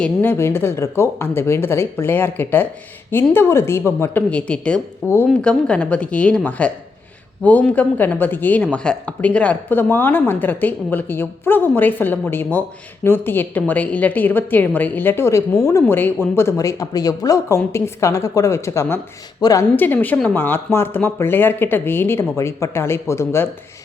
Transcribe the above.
என்ன வேண்டுதல் இருக்கோ அந்த வேண்டுதலை பிள்ளையார்கிட்ட இந்த ஒரு தீபம் மட்டும் ஏற்றிட்டு ஓம் கம் கணபதியே நமக, ஓம் கம் கணபதியே நமக அப்படிங்கிற அற்புதமான மந்திரத்தை உங்களுக்கு எவ்வளவு முறை சொல்ல முடியுமோ, 108 முறை, இல்லாட்டி 27 முறை, இல்லாட்டி ஒரு 3 முறை, 9 முறை, அப்படி எவ்வளோ கவுண்டிங்ஸ் கணக்கை கூட வச்சுக்காம ஒரு 5 நிமிஷம் நம்ம ஆத்மார்த்தமாக பிள்ளையார்கிட்ட வேண்டி நம்ம வழிபட்டாலே போதுங்க.